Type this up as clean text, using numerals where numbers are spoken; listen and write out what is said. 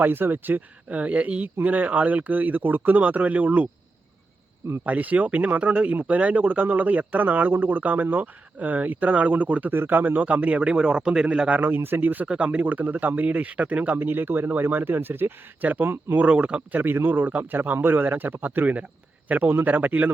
പൈസ വെച്ച് ഈ ഇങ്ങനെ ആളുകൾക്ക് ഇത് കൊടുക്കുന്നു മാത്രമല്ലേ ഉള്ളൂ. പലിശയോ പിന്നെ മാത്രമുണ്ട്, ഈ 30,000 രൂപ കൊടുക്കാന്നുള്ളത് എത്ര നാൾ കൊണ്ട് കൊടുക്കാമെന്നോ ഇത്ര നാൾ കൊണ്ട് കൊടുത്ത് തീർക്കാമെന്നോ കമ്പനി എവിടെയും ഒരു ഉറപ്പും തരുന്നില്ല. കാരണം ഇൻസെൻറ്റീവ്സ് ഒക്കെ കമ്പനി കൊടുക്കുന്നത് കമ്പനിയുടെ ഇഷ്ടത്തിനും കമ്പനിയിലേക്ക് വരുന്ന വരുമാനത്തിനും അനുസരിച്ച് ചിലപ്പം 100 രൂപ കൊടുക്കാം, ചിലപ്പോൾ 200 രൂപ കൊടുക്കാം, ചിലപ്പോൾ 50 രൂപ തരാം, ചിലപ്പോൾ 10 രൂപയും തരാം, ചിലപ്പോൾ ഒന്നും തരാൻ പറ്റിയില്ലെന്ന്.